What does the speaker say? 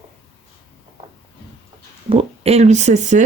Bu elbisesi.